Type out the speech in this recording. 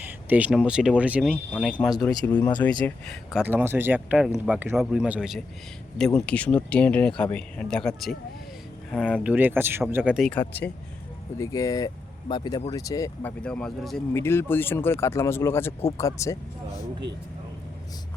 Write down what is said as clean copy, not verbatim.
23 নম্বর সিটে বসেছি আমি। অনেক মাছ ধরেছি, রুই মাছ হয়েছে, কাতলা মাছ হয়েছে একটা, কিন্তু বাকি সব রুই মাছ হয়েছে। দেখুন কি সুন্দর টেনে টেনে খাবে, দেখাচ্ছি। হ্যাঁ, দূরে কাছে সব জায়গাতেই খাচ্ছে। ওদিকে বাপিদা পড়েছে, বাপিদাও মাছ ধরেছে। মিডিল পজিশন করে কাতলা মাছগুলো কাছে খুব খাচ্ছে।